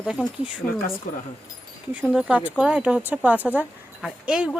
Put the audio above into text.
দেখেন কি সুন্দর কাজ করা, হ্যাঁ। কি সুন্দর কাজ করা। এটা হচ্ছে 5000। আর এইগুলো।